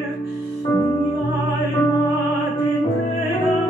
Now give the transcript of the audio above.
Mi alma te entrega.